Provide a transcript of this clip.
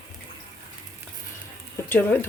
একটু।